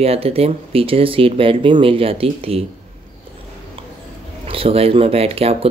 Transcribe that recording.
आते थे, पीछे से सीट बेल्ट भी मिल जाती थी। सो गाइस मैं बैठ के आपको